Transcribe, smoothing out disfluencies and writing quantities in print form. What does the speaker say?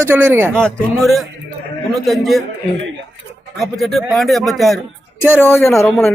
சொல்லிருங்க. 90 95 48 12 86. சரி, ஓகேண்ணா, ரொம்ப நன்றி.